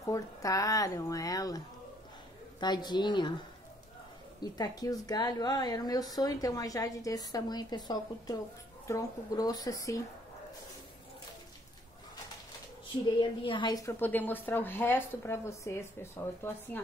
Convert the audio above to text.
Cortaram ela, tadinha. E tá aqui os galhos. Ah, era o meu sonho ter uma jade desse tamanho, pessoal, com tronco grosso assim. Tirei ali a raiz pra poder mostrar o resto pra vocês, pessoal. Eu tô assim, ó.